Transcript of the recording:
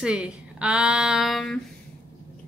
See.